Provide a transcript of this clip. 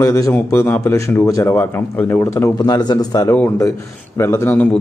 ഏകദേശം 30-40 ലക്ഷം രൂപ ചിലവാക്കണം. അതിന്റെ കൂടെ തന്നെ 34 സെൻറ്റ് സ്ഥലവും ഉണ്ട്. വെള്ളത്തിനൊന്നും.